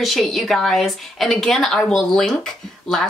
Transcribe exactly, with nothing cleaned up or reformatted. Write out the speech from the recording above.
Appreciate you guys. And again, I will link last